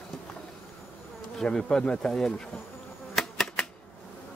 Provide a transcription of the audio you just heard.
J'avais pas de matériel, je crois.